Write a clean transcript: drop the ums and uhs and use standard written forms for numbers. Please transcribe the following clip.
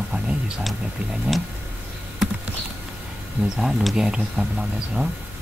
ကလည်း user လို့ပဲပေးလိုက်မယ်။ User local address ကဘယ်လောက်လဲဆိုတော့